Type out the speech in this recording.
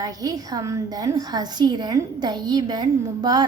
ஹம்தன் ஹசீரன் தய்யிபன்.